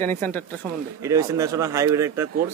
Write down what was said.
Training সেন্টারটা সম্বন্ধে। এটা হচ্ছে ন্যাশনাল হাইওয়ের একটা কোর্স।